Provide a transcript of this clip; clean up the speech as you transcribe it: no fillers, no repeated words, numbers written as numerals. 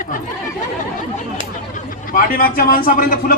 पाठीमागच्या माणसापर्यंत फुलं.